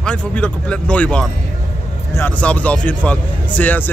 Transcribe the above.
Einfach wieder komplett neu waren. Ja, das haben sie auf jeden Fall sehr, sehr